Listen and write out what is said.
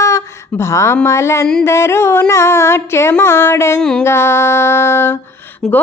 భామలందరూ నాట్యమాడంగా.